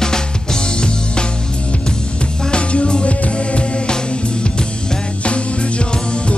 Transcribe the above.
Find your way back to the jungle.